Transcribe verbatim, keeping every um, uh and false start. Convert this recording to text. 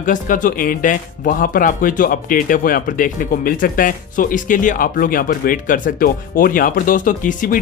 अगस्त का जो एंड है वहां पर आपको जो अपडेट है वो यहाँ पर देखने को मिल सकता है। सो इसके लिए आप लोग यहाँ पर वेट कर सकते हो। और यहाँ पर दोस्तों किसी भी